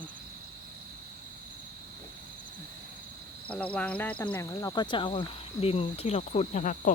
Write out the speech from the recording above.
พอเราวางได้ตำแหน่งแล้วเราก็จะเอาดินที่เราขุดนะคะกลบ